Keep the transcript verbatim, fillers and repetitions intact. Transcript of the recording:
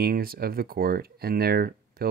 Of the court, and their.